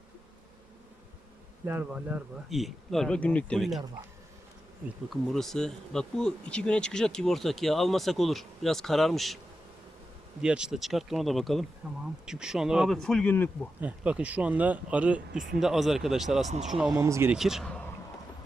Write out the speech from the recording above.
Larva, larva. İyi. Larva günlük demek. Full larva. Evet, bakın burası. Bak bu 2 güne çıkacak gibi ortak ya. Almasak olur. Biraz kararmış. Diğer çıta çıkart, ona da bakalım. Tamam. Çünkü şu anda bak, Abi full günlük bu. Heh, bakın şu anda arı üstünde az arkadaşlar. Aslında şunu almamız gerekir.